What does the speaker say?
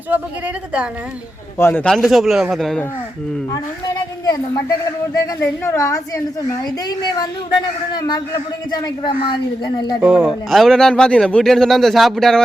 Soap கீரை இருக்குதானே? ஓ, அந்த தண்டு சோப்பில் நான் பார்த்தேன். ம். ஆனா உண்மையில இங்க அந்த மட்டக்களப்பு பொறுத்த வரைக்கும் அந்த இன்னொரு ஆசைன்னு சொன்னா இதையுமே வந்து உடனே உடனே மரத்துல பிடுங்கி சமைக்கிற மாதிரி இருக்கு நல்லா. ஓ, அதை விட நான் பார்த்தீங்களா வீட்டுன்னு சொன்னா அந்த சாப்பிட்டு.